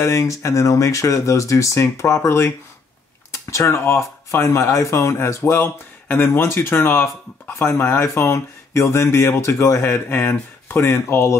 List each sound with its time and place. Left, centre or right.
0.0 s speech: left
6.1 s speech: left
9.8 s speech: left